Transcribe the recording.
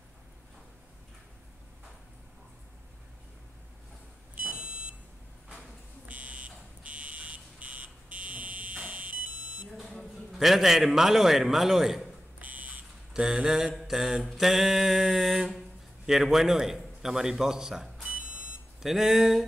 Espérate, el malo es, el malo es. Tan, tan, tan. Y el bueno es la mariposa. Tan.